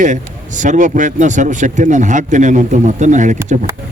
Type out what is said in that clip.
ಸರ್ವ ಪ್ರಯತ್ನ, ಸರ್ವ ಶಕ್ತಿ ನಾನು ಹಾಕ್ತೇನೆ ಅನ್ನುವಂಥ ಮಾತನ್ನು ಹೇಳಕ್ಕೆ ಇಚ್ಛೆಪಡ್ತೇನೆ.